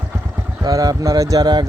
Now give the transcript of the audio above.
আর আপনারা যারা